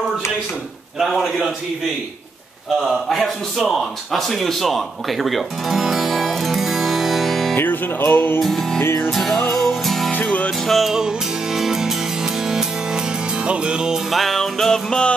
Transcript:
Jason, and I want to get on TV. I have some songs. I'll sing you a song. Okay, here we go. Here's an ode to a toad. A little mound of mud.